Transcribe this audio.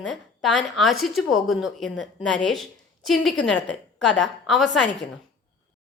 താൻ ആശിച്ചു പോകുന്നു എന്ന് നരേഷ് ചിന്തിക്കുന്നിടത്ത് കഥ അവസാനിക്കുന്നു.